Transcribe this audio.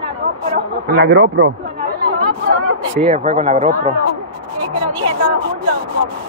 Con la GoPro. Sí, fue con la GoPro. Es que lo dije todo junto.